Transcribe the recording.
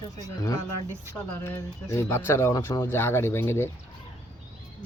Colour discolour হয়ে যেতেছে। এই বাচ্চারা অনেক সময় যে আগাড়ি ভেঙে দেয়।